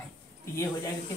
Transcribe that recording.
तो ये हो जाएगा।